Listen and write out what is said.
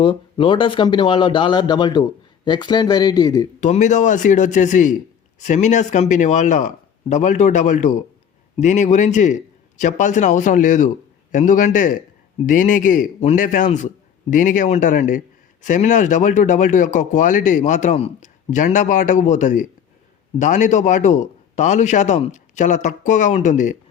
Lotus company వాళ్ళ $22 excellent variety ఇది. తొమ్మిదవ సీడ్ వచ్చేసి సెమినస్ కంపెనీ వాళ్ళ 2222. దీని గురించి చెప్పాల్సిన అవసరం లేదు, ఎందుకంటే దీనికి ఉండే ఫ్యాన్స్ దీనికే ఉంటారండి. సెమినార్స్ 2222 యొక్క క్వాలిటీ మాత్రం జెండా పాటకు పోతుంది. దానితో పాటు తాలు శాతం చాలా తక్కువగా ఉంటుంది.